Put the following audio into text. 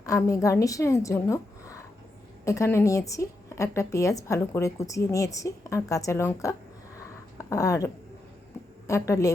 আমি গার্নিশের জন্য এখানে নিয়েছি একটা পেঁয়াজ ভালো করে কুচিয়ে নিয়েছি, আর কাঁচা লঙ্কা আর একটা লেবু।